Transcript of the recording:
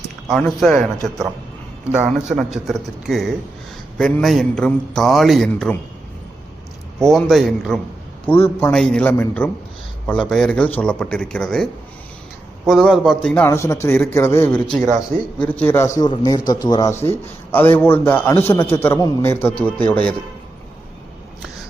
அனுச நட்சத்திரம். இந்த அனுச நட்சத்திரத்திற்கு பெண்ணை என்றும் தாலி என்றும் போந்தை என்றும் புல்பனை நிலம் என்றும் பல பெயர்கள் சொல்லப்பட்டிருக்கிறது. பொதுவாக அது பார்த்திங்கன்னா அனுச நட்சத்திரம் இருக்கிறது விருச்சிக ராசி. விருச்சிக ராசி ஒரு நீர் தத்துவ ராசி. அதேபோல் இந்த அனுச நட்சத்திரமும் நீர் தத்துவத்தை உடையது.